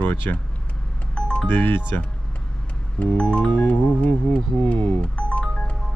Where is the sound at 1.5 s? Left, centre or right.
Left.